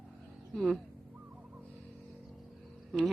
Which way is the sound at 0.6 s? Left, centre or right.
Centre.